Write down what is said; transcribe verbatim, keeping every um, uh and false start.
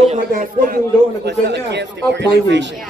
Mà ta quốc dung dấu là cái nha áp phai gì.